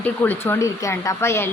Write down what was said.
കുളിച്ചുകൊണ്ടിരിക്കുകയാണ് കേട്ടോ. അപ്പോൾ.